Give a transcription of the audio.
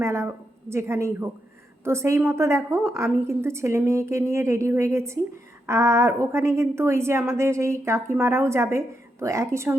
মেলা যেখানেই হোক। তো সেই মতো দেখো আমি কিন্তু ছেলে মেয়েকে নিয়ে রেডি হয়ে গেছি। আর ওখানে কিন্তু ওই যে আমাদের সেই কাকিমারাও যাবে, তো একই সঙ্গে।